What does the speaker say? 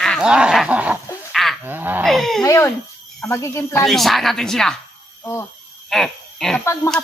Ngayon, ang magiging plano. Pag-isahan natin sila. Oh. Kapag.